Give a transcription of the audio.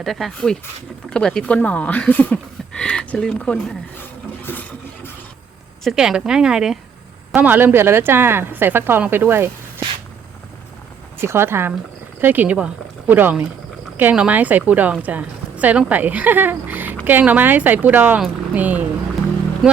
เด้อค่ะ อุ้ย ข้าวเบือติดก้นหม้อ ฉันลืมคนค่ะ ฉันแกงแบบง่ายๆเด้ พอหม้อเริ่มเดือดแล้วเด้อจ้า ใส่ฟักทองลงไปด้วย สิขอถาม เคยกินอยู่บ่ ปูดองนี่ แกงหน่อไม้ใส่ปูดองจ้า ใส่ลงไป แกงหน่อไม้ใส่ปูดอง นี่